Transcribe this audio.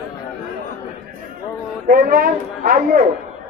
पहलवान आइए।